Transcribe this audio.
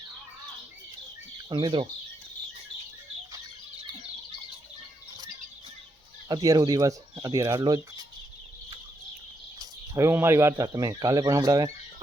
અને મિત્રો, અત્યારે સુધી બસ અત્યારે આટલો જ. હવે હું મારી વાર્તા તમે કાલે પણ સંભળાવે.